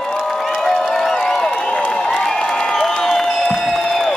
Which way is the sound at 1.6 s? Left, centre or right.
Left.